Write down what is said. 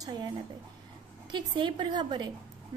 96। ଠିକ୍ ସେହିପରି ଭାବରେ।